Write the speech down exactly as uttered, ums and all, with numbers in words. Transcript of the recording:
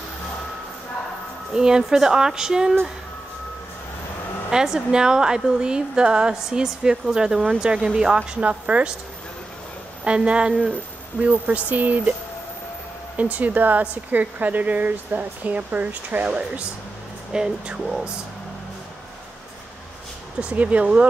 And for the auction, as of now, I believe the seized vehicles are the ones that are gonna be auctioned off first. And then we will proceed into the secured creditors, the campers, trailers, and tools. Just to give you a little